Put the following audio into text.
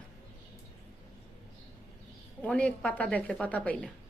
অনেক পাতা দেখলে পাতা পাই না।